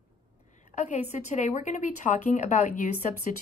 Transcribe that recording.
Okay, so today we're going to be talking about U substitution.